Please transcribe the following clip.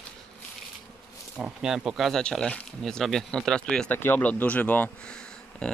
O, miałem pokazać, ale nie zrobię. No teraz tu jest taki oblot duży, bo